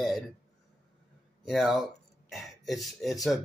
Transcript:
You know, it's a